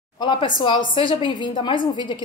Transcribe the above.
Olá pessoal, seja bem-vindo a mais um vídeo aqui.